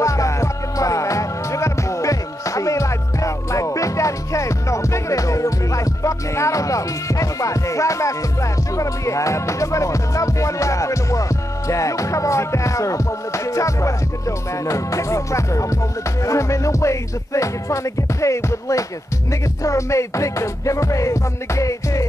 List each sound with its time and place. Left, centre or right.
0.0 s music: left